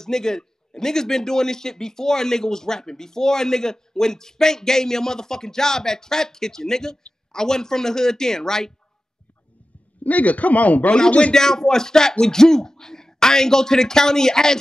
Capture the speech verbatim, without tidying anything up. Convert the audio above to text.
Nigga, niggas been doing this shit before a nigga was rapping. Before a nigga, when Spank gave me a motherfucking job at Trap Kitchen, nigga. I wasn't from the hood then, right? Nigga, come on, bro. You When I went down for a strap with Drew, I ain't go to the county and ask.